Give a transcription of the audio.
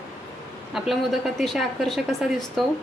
आपला मोदक अतिशय आकर्षक असा दिसतो.